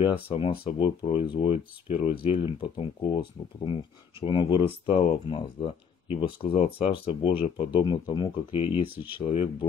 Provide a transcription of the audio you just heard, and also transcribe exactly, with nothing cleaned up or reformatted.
Сама собой производит сперва зелень, потом колос, но потом, чтобы она вырастала в нас, да. Ибо сказал: Царство Божие подобно тому, как если человек.